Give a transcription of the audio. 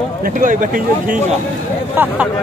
देखो ये बहन जो झींगा।